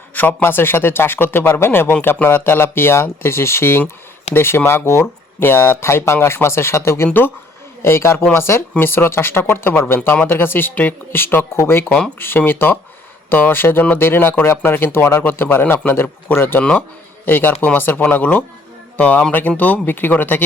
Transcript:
সব মাছের সাথে চাষ করতে পারবেন এবং কি আপনারা তেলাপিয়া, দেশি শিং, দেশি মাগুর, থাই পাঙ্গাস মাছের সাথেও কিন্তু এই কার্পু মাছের মিশ্র চাষটা করতে পারবেন। তো আমাদের কাছে স্টক খুবই কম, সীমিত। তো সেজন্য দেরি না করে আপনারা কিন্তু অর্ডার করতে পারেন আপনাদের পুকুরের জন্য এই কার্পু মাছের পোনাগুলো। তো আমরা কিন্তু বিক্রি করে থাকি।